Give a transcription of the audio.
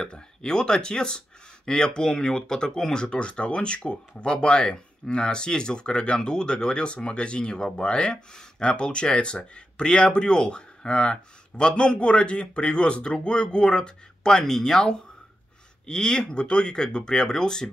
И вот отец, я помню, вот по такому же тоже талончику в Абае съездил в Караганду, договорился в магазине в Абае, получается, приобрел в одном городе, привез в другой город, поменял и в итоге как бы приобрел себе.